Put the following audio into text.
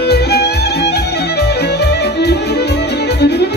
(no speech)